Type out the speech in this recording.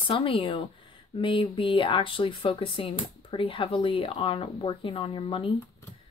Some of you may be actually focusing pretty heavily on working on your money.